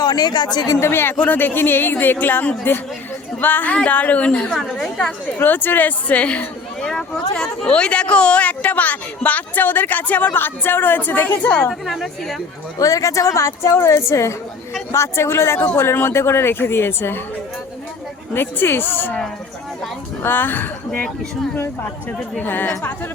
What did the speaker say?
অনেক আছে, কিন্তু আমি এখনো দেখিনি, এই দেখলাম। বাহ দারুণ, প্রচুর এসছে। ওই দেখো একটা বাচ্চা, ওদের কাছে আবার বাচ্চাও রয়েছে, দেখেছো? ওদের কাছে আবার বাচ্চাও রয়েছে। বাচ্চাগুলো দেখো কোলের মধ্যে করে রেখে দিয়েছে, দেখছিস? বাহ, দেখ কি সুন্দর বাচ্চাদের। হ্যাঁ।